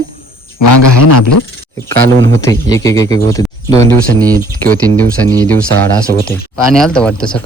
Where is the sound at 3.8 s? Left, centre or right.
Centre.